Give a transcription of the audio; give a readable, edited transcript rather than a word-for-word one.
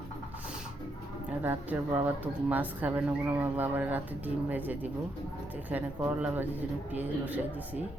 রাত্রে বাবা তো মাছ খাবে না, আমার বাবার রাতে ডিম ভেজে দিব। তো এখানে করলা ভাজির জন্য পেঁয়াজ বসাই দিছি।